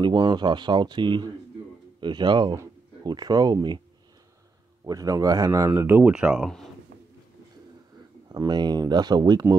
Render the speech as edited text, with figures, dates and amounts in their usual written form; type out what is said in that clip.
Only ones are salty is y'all who troll me, which don't got have nothing to do with y'all. I mean, that's a weak move.